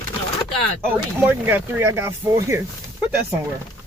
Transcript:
No, I got three. Oh, Morgan got three. I got four here. Put that somewhere.